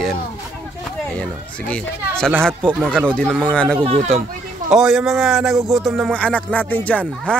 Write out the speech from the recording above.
Ayan o. Sige. Sa lahat po mga kalodi ng mga nagugutom. Oh, yung mga nagugutom ng mga anak natin dyan, ha?